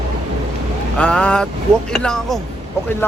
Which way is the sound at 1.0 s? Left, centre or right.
Centre.